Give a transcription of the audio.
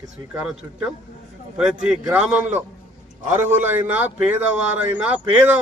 శ్రీకారం చుట్టాం. ప్రతి గ్రామంలో అర్హులైన పేదవారైనా.